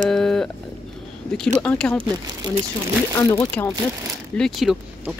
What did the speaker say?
Le kilo 1,49. On est sur du 1,49 € le kilo. Donc